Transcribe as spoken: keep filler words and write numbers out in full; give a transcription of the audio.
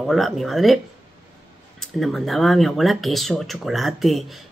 Abuela, mi madre nos mandaba a mi abuela queso, chocolate.